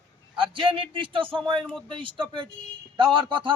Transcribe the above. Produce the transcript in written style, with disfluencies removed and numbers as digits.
আর যে নির্দিষ্ট সময়ের মধ্যে স্টপেজ দেওয়ার কথা।